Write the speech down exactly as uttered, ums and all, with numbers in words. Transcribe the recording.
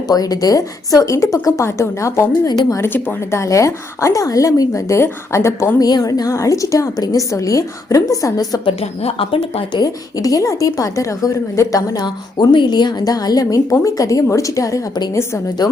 போயிடுது. ஸோ இந்த பக்கம் பார்த்தோம்னா பொம்மை வந்து மறைஞ்சு போனதால அந்த அல்லமீன் வந்து அந்த பொம்மையை நான் அழிச்சிட்டேன் அப்படின்னு சொல்லி ரொம்ப சந்தோஷப்படுறாங்க. அப்படின்னு பார்த்து இது எல்லாத்தையும் பார்த்த ரகுவரன் வந்து தமனா உண்மையிலேயே அந்த அல்அமீன் பொம்மை கதையை முடிச்சிட்டாரு அப்படின்னு சொன்னதும்.